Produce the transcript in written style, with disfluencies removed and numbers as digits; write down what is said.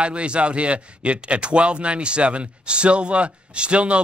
Sideways out here at 12.97. Silver, still no